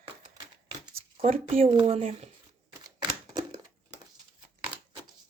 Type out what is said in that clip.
Скорпіони.